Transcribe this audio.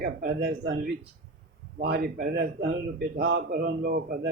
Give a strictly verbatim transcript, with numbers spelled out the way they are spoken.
ప్రదర్శనలు ఇచ్చి వారి ప్రదర్శనలు పిఠాపురంలో ప్రదర్శ.